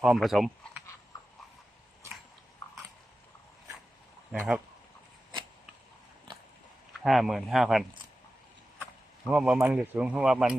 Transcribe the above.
พร้อมผสม นะครับ 55,000 หัวบามันเลือดสูงหัวมัน